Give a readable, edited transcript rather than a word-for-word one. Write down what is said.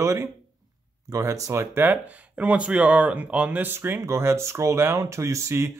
Go ahead, select that. And once we are on this screen, go ahead, scroll down till you see